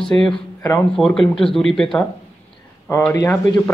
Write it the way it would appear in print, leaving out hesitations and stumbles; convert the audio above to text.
से around 4 kilometre दूरी पे था। और यहाँ पे जो